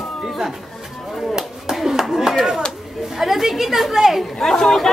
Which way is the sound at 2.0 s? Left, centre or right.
Centre.